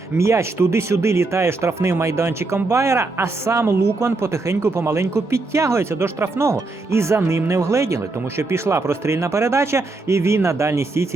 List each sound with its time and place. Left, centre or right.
0.2 s speech: right